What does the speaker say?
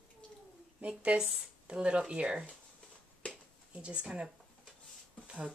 Make this the little ear. You just kind of poke.